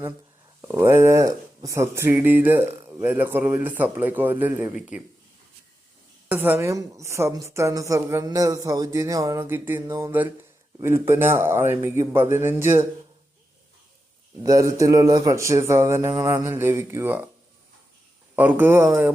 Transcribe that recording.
വരെ സബ്സിഡിയിൽ വിലക്കുറവിൽ സപ്ലൈകോയിൽ ലഭിക്കും. സമയം സംസ്ഥാന സർക്കാരിന്റെ സൗജന്യ ഓണക്കിറ്റ് ഇന്നു മുതൽ വിൽപ്പന ആരംഭിക്കും. 15 തരത്തിലുള്ള ഭക്ഷ്യ സാധനങ്ങളാണ് ലഭിക്കുക. ഓർക്കുക.